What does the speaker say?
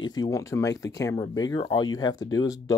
If you want to make the camera bigger, all you have to do is